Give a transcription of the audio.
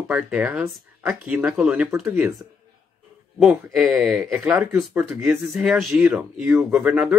Ocupar terras aqui na colônia portuguesa. Bom, é claro que os portugueses reagiram e o governador